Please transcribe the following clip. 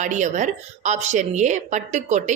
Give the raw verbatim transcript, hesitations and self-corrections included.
பாடியவர் option A Pattukkottai.